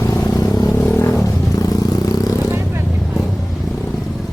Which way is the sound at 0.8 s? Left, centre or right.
Left.